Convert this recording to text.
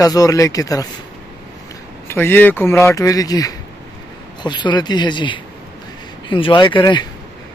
शाजोर lake की तरफ। तो ये कुमराट वैली की खूबसूरती है जी, इंजॉय करें।